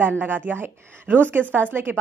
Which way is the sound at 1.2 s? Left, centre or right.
Right.